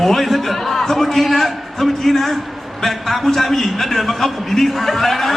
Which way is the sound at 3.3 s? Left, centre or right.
Centre.